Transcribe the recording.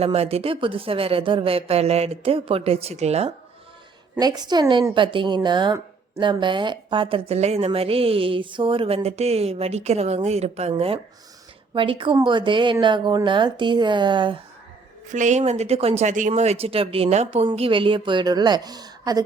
மாற்றிட்டு புதுசாக வேறு ஏதோ ஒரு வேப்ப இலை எடுத்து போட்டு வச்சுக்கலாம். நெக்ஸ்ட் என்னென்னு பார்த்தீங்கன்னா, நம்ம பாத்திரத்தில் இந்த மாதிரி சோறு வந்துட்டு வடிக்கிறவங்க இருப்பாங்க. வடிக்கும்போது என்ன ஆகும்னா, ஃப்ளேம் வந்துட்டு கொஞ்சம் அதிகமாக வச்சுட்டோம் அப்படின்னா பொங்கி வெளியே போயிடும்ல. அது.